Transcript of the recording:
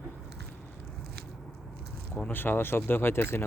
কোনো সারা শব্দ পাইতেছি না।